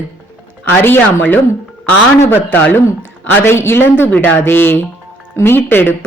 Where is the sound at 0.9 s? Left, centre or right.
Left.